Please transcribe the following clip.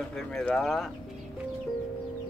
Enfermedad.